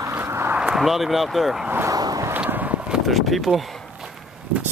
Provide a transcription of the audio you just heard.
I'm not even out there. There's people.